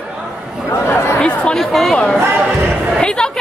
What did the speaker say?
He's 24. He's okay.